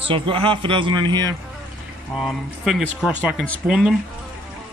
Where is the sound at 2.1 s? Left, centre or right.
Centre.